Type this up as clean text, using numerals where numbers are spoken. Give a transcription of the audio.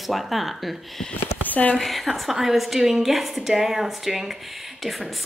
Like that. And so that's what I was doing yesterday. I was doing different